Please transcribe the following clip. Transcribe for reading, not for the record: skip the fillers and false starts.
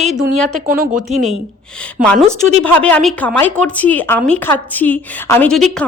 এই দুনিয়াতে কোনো গতি নেই। মানুষ যদি ভাবে আমি কামাই করছি, আমি খাচ্ছি, আমি যদি।